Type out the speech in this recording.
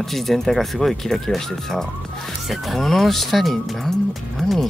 街全体がすごいキラキラしてさ、この下に何人。